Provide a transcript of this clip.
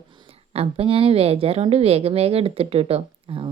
അപ്പോൾ ഞാൻ ബേജാറുകൊണ്ട് വേഗം വേഗം എടുത്തിട്ടു കേട്ടോ.